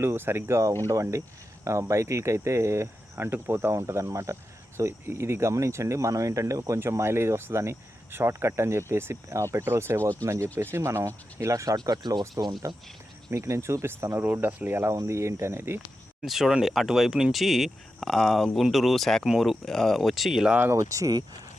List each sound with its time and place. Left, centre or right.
0.0 s speech: right
11.8 s speech: right
12.6 s speech: right
16.2 s speech: centre
20.7 s speech: right